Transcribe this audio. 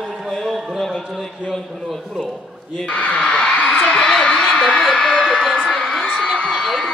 통하여 문화 발전에 기여한 공로가 크므로 이에 표창합니다. 2008년 리만 너무 예뻐로 데뷔한 송은이는 실력파 아이돌.